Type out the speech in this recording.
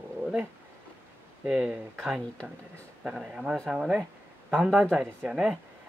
をね、買いに行ったみたいです。だから山田さんはね、万々歳ですよね。